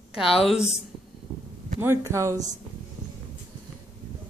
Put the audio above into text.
Cows. More cows.